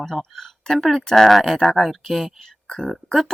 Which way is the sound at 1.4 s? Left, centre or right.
Centre.